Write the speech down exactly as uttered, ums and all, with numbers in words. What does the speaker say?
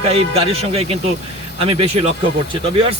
এই গাড়ির সঙ্গে কিন্তু আমি বেশি লক্ষ্য করছি। তো ভিউয়ার্স।